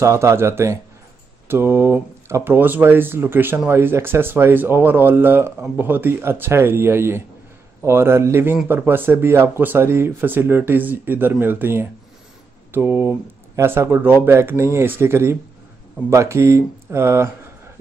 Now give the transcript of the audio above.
साथ आ जाते हैं। तो approach wise, location wise, access wise overall बहुत ही अच्छा एरिया ये, और लिविंग पर्पज़ से भी आपको सारी फैसिलिटीज़ इधर मिलती हैं, तो ऐसा कोई ड्रॉबैक नहीं है इसके करीब। बाकी।